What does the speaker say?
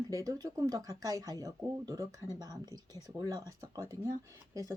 그래도 조금 더 가까이 가려고 노력하는 마음들이 계속 올라왔었거든요. 그래서.